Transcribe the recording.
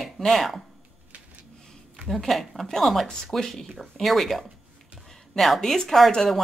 Now, okay, I'm feeling like squishy here. Here we go. Now, these cards are the